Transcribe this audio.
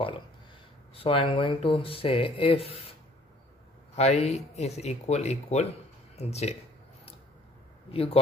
Column. So I'm going to say if I is equal equal j, you got.